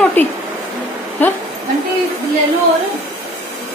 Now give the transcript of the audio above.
रोटी? हैं? आंटी ले लो और।